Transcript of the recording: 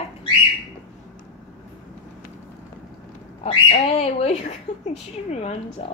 Oh, hey, where you going? She runs off.